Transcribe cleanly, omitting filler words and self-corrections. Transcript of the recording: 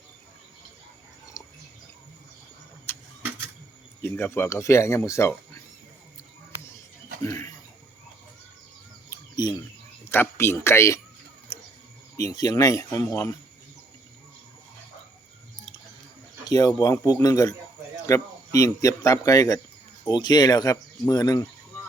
กินกาแฟยามมื้อเช้า ปิ้งตับปิ้งไก่ ปิ้งเครื่องในหอมๆ แจ่วบองปุกหนึ่งก็กับปิ้งเตียบตับไก่ก็โอเคแล้วครับ มื้อหนึ่ง